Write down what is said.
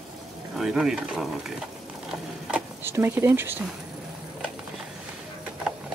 Oh, you don't need to. Oh, okay. Just to make it interesting.